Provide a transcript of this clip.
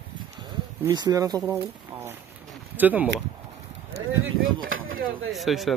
Mislar ham sotiladimi? Nechadan bular? 80.